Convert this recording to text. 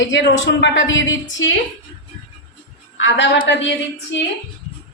এই যে রসুন বাটা দিয়ে দিচ্ছি, আদা বাটা দিয়ে দিচ্ছি।